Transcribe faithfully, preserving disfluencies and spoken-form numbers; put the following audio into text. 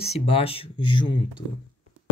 Esse baixo junto.